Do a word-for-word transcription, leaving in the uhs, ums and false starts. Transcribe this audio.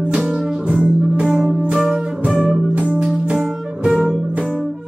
(no speech)